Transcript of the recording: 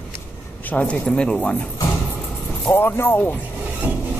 Shall I take the middle one? Oh no!